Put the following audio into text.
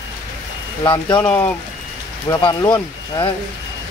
Làm cho nó vừa vặn luôn. Đấy.